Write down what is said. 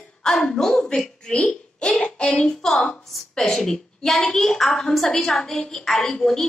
A no victory in any form specially. यानी कि आप हम सभी जानते हैं कि एलिगोनी